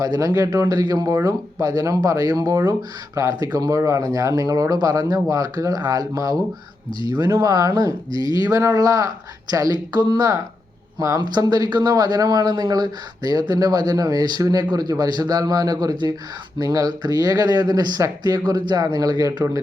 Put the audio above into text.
വചനം കേട്ടുകൊണ്ടിരിക്കുമ്പോഴും വചനം പറയുമ്പോഴും പ്രാർത്ഥിക്കുമ്പോഴുമാണ്. ഞാൻ നിങ്ങളോട് പറഞ്ഞ വാക്കുകൾ ആത്മാവും ജീവനുമാണ്. ജീവനുള്ള, ചലിക്കുന്ന, മാംസം ധരിക്കുന്ന വചനമാണ് നിങ്ങൾ. ദൈവത്തിന്റെ വചനം, യേശുവിനെക്കുറിച്ച്, പരിശുദ്ധാത്മാവിനെക്കുറിച്ച്, നിങ്ങൾ ത്രിയേക ദൈവത്തിന്റെ ശക്തിയെക്കുറിച്ചാണ് നിങ്ങൾ കേട്ടുകൊണ്ടിരിക്കുന്നത്.